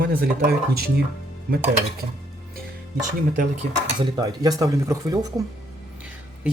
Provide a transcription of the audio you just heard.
Мене залітають нічні метелики. Нічні метелики залітають. Я ставлю мікрохвильовку.